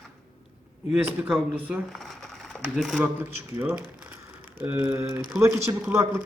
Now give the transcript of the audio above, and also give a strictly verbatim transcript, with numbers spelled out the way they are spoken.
U S B kablosu, bir de kulaklık çıkıyor. Ee, kulak içi bir kulaklık.